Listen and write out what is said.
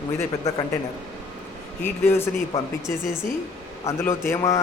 ఇదే పెద్ద container. Heat వేవ్స్ని పంపించేసేసి అందులో తేమ.